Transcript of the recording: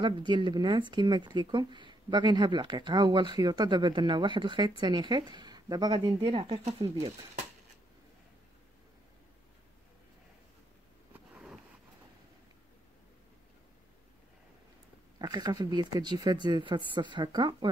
ديال البنات كما قلت لكم باغينها بالعقيق. ها هو الخيوطه، دابا درنا واحد الخيط ثاني خيط، دابا غادي ندير عقيقة في البيض. عقيقة في البيض كتجي في هاد الصف هكا.